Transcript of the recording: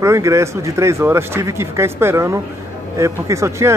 O ingresso de 3 horas, tive que ficar esperando, porque só tinha